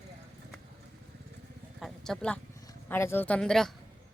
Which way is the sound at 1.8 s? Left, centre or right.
Centre.